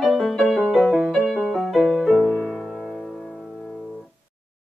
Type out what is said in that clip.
(no speech)